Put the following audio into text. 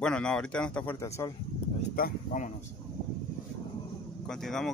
Bueno, no, ahorita no está fuerte el sol. Ahí está, vámonos. Continuamos.